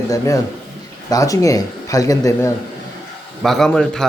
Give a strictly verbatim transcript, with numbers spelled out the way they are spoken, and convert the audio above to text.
된다면 나중에 발견되면 마감을 다.